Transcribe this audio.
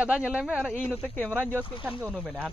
ᱟᱫᱷᱟ ᱧᱮᱞᱮ ᱢᱮ, ᱟᱨ ᱤᱧ ᱱᱚᱛᱮ ᱠᱮᱢᱮᱨᱟᱧ ᱡᱚᱥ ᱠᱮᱫ ᱠᱷᱟᱱ ᱜᱮ ᱩᱱᱩᱢᱮᱱᱟ᱾